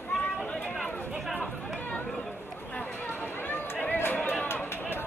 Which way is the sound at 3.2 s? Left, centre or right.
Left.